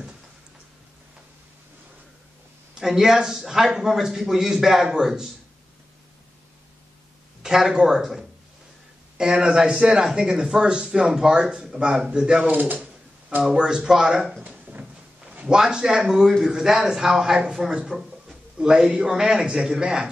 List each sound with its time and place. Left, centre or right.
2.7 s speech: centre
7.4 s speech: centre
12.4 s speech: right
13.4 s speech: centre
15.4 s speech: centre